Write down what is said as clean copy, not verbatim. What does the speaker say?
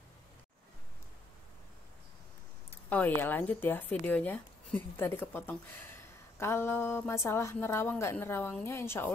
Oh iya, lanjut ya videonya. Tadi kepotong. Kalau masalah nerawang nggak nerawangnya, insya Allah.